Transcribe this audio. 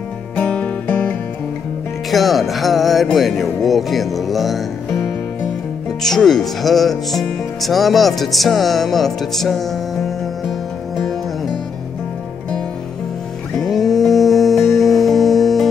You can't hide when you're walking the line. The truth hurts time after time after time.